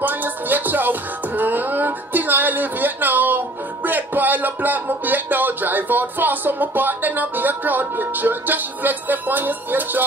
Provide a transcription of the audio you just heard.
On your stage show. Thing I elevate now. Bread pile up like my bait though. Drive out fast on my part, then I be a crowd. Make sure Jahshii Flex step on your stage show.